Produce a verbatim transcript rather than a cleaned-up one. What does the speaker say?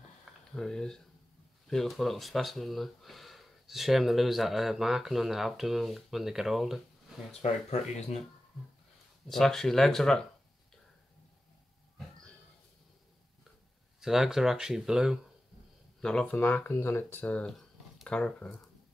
There he is. Beautiful little specimen there. It's a shame they lose that uh, marking on their abdomen when they get older. Yeah, it's very pretty, isn't it? It's actually legs are. The legs are actually blue. And I love the markings on its uh, carapace.